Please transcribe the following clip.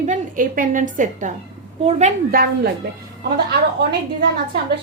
নেবেন এই পেন্ডেন্ট সেটটা, পরবেন, দারুণ লাগবে। আমাদের আরো অনেক ডিজাইন আছে, আমরা।